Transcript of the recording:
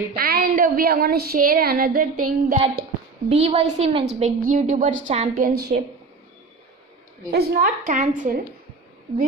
And we are going to share another thing that BYC means Big YouTubers Championship is not cancelled. We